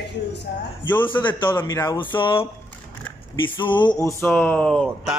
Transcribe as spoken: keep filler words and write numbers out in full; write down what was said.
Usas? Yo uso de todo, mira, uso Bissú, uso